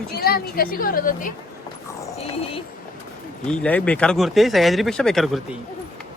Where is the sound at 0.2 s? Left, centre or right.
Left.